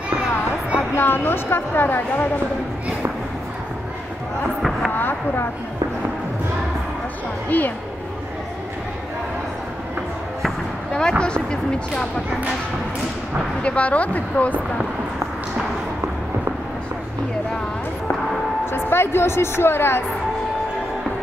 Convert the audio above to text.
Раз, одна ножка, вторая. Давай, давай, давай. Раз, два, аккуратно. Хорошо. И. Давай тоже без мяча, пока мяч. Перевороты просто. Хорошо. И раз. Сейчас пойдешь еще раз.